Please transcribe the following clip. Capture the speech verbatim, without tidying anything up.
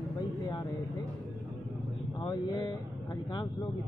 मुंबई से आ रहे थे और ये अधिकांश लोग।